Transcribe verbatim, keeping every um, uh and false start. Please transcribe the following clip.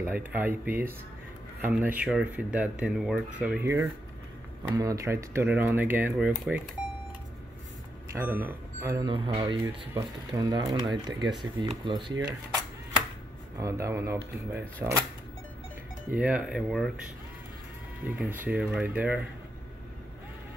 Like eyepiece. I'm not sure if that thing works over here. I'm gonna try to turn it on again real quick. I don't know. I don't know how you're supposed to turn that one. I guess if you close here. Oh, that one opened by itself. Yeah, it works. You can see it right there.